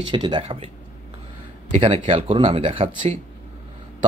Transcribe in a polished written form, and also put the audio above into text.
সেটি দেখাবে। এখানে খেয়াল করুন, আমি দেখাচ্ছি।